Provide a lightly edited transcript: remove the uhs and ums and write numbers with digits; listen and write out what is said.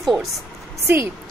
Force. See,